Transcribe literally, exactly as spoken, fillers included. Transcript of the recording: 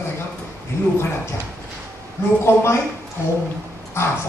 อะไรครับ เห็นรูขนาดใหญ่ รูกลมไหมกลมอ่า